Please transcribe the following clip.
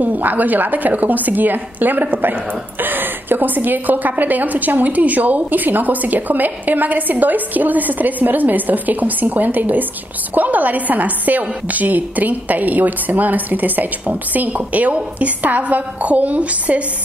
Com água gelada, que era o que eu conseguia. Lembra, papai? Que eu conseguia colocar pra dentro, tinha muito enjoo, enfim, não conseguia comer. Eu emagreci 2 quilos nesses 3 primeiros meses, então eu fiquei com 52 quilos. Quando a Larissa nasceu, de 38 semanas, 37,5, eu estava com